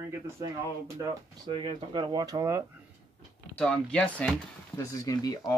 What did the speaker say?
We're gonna get this thing all opened up so you guys don't gotta watch all that. So I'm guessing this is gonna be all.